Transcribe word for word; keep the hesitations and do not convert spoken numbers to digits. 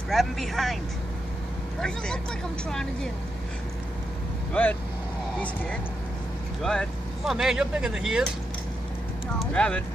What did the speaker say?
Grab him behind. What does it look like I'm trying to do? Go ahead. Be scared. Go ahead. Come on, man. You're bigger than he is. No. Grab it.